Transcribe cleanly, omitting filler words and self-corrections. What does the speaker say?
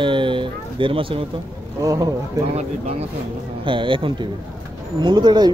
1.5 মাসের মতো। ও। হ্যাঁ, এখন টিভি মূলত এটা।